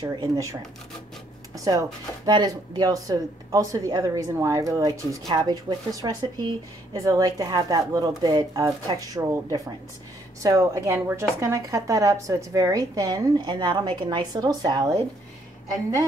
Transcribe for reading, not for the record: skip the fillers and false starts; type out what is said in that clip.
In the shrimp. So that is also the other reason why I really like to use cabbage with this recipe, is I like to have that little bit of textural difference. So again, we're just going to cut that up so it's very thin, and that'll make a nice little salad. And then